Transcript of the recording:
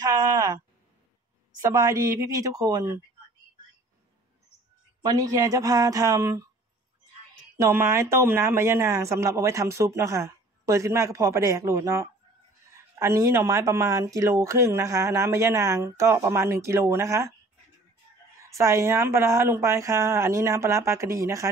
ค่ะ สบายดีพี่ๆทุกคน วันนี้แคจะพาทำหน่อไม้ต้มน้ำใบยะนางสำหรับเอาไว้ทำซุปเนาะค่ะ เปิดขึ้นมาก็พอปลาแดกโหลดเนาะ อันนี้หน่อไม้ประมาณกิโลครึ่งนะคะ น้ำใบยะนางก็ประมาณ1 กิโลนะคะ ใส่น้ำปลาร้าลงไปค่ะ อันนี้น้ำปลาร้าปลากระดีนะคะ